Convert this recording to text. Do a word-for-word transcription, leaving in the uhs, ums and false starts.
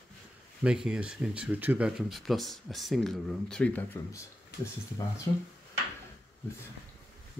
making it into two bedrooms plus a single room, three bedrooms. This is the bathroom with